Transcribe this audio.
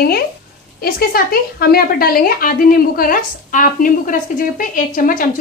इसके साथ ही हम यहाँ पर डालेंगे आधी नींबू का रस। आप नींबू के रस की जगह पे 1 चम्मच अमचूर।